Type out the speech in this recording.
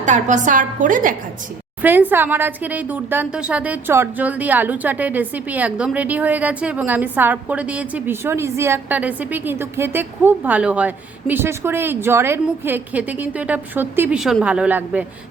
তারপর সার্ভ করে দেখাচ্ছি। ফ্রেন্ডস, আমার আজকের এই দুর্দান্ত স্বাদের চটজলদি আলু চাটের রেসিপি একদম রেডি হয়ে গেছে এবং আমি সার্ভ করে দিয়েছি। ভীষণ ইজি একটা রেসিপি, কিন্তু খেতে খুব ভালো হয়। বিশেষ করে এই জ্বরের মুখে খেতে কিন্তু এটা সত্যি ভীষণ ভালো লাগবে।